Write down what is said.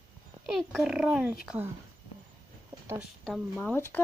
І кроличка. Та ж там мамочка.